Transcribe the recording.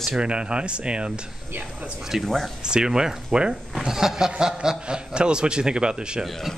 Terri Nienhuis and Stephen Ware. Stephen Ware. Where? Tell us what you think about this show. Yeah.